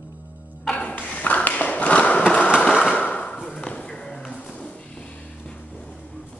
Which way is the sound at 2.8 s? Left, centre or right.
Left.